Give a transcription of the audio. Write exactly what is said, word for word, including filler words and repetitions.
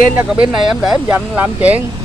Pin cho còn pin này em để em dành làm chuyện.